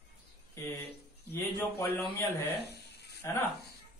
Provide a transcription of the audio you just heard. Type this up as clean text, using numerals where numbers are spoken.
कि ये जो पॉलिनोमियल है ना।